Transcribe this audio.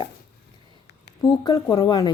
പൂക്കൾ കുറവാണെങ്കിൽ.